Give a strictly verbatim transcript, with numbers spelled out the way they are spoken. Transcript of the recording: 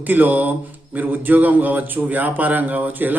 వృత్తిలో మీరు ఉద్యోగం కావచ్చు, వ్యాపారం కావచ్చు, ఎలా.